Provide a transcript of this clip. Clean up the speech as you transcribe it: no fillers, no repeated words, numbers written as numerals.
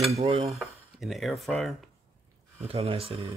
Broil in the air fryer. Look how nice it is.